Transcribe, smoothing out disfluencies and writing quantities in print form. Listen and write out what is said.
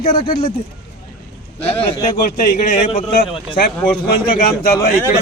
रखडलं ते. प्रत्येक गोष्ट इकडे हे फक्त साहेब पोस्टमनचं काम चालू आहे इकडे.